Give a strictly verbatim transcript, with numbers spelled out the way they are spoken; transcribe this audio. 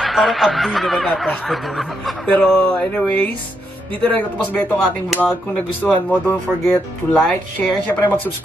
Parang abdoy naman ata ako doon. Pero anyways, dito na nagtatapos ba itong ating vlog. Kung nagustuhan mo, don't forget to like, share, and syempre mag-subscribe.